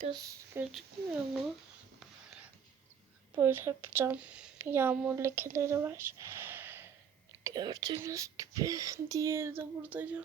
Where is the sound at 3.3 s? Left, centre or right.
Centre.